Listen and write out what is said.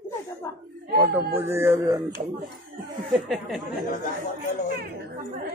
কত বুঝে যাবেন।